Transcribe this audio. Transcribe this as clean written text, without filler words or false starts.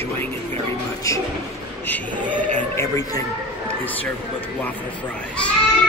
Enjoying it very much. And everything is served with waffle fries.